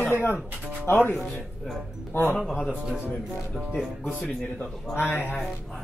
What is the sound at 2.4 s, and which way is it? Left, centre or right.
Speech, centre.